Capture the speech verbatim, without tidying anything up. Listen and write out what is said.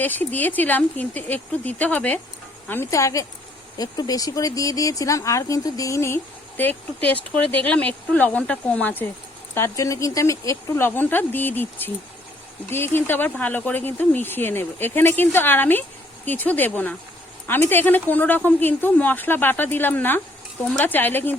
বেশি দিয়েছিলাম, কিন্তু একটু দিতে হবে। আমি তো আগে একটু বেশি করে দিয়ে দিয়েছিলাম, আর কিন্তু দিইনি। তো একটু টেস্ট করে দেখলাম একটু লবণটা কম আছে, তার জন্য কিন্তু আমি একটু লবণটা দিয়ে দিচ্ছি। দিয়ে কিন্তু আবার ভালো করে কিন্তু মিশিয়ে নেব। এখানে কিন্তু আর আমি কিছু দেব না। আমি তো এখানে কোনো রকম কিন্তু মশলা বাটা দিলাম না, তোমরা চাইলে কিন্তু।